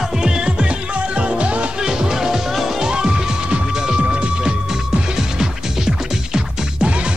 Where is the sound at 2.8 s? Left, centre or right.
Centre.